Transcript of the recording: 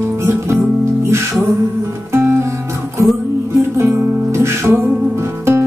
Верблюд и шел, другой верблюд и шел.